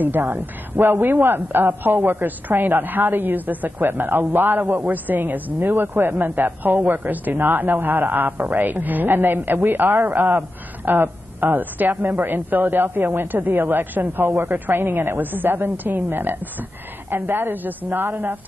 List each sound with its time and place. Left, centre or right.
0.0 s a man's voice: right